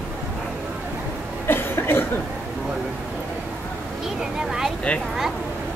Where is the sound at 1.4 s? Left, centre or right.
Left.